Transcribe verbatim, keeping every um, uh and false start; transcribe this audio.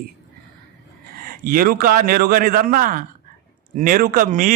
ఎరుక నెరుగనిదన్నా నెరుక మీ.